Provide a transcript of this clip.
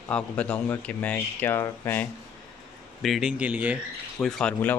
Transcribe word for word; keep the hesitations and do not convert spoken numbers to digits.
आपको बताऊंगा कि मैं क्या मैं ब्रीडिंग के लिए कोई फार्मूला।